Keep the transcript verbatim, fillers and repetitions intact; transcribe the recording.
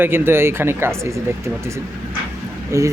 কিন্তু এখানে কাজ, এই যে দেখতে পাচ্ছেন, এই যে।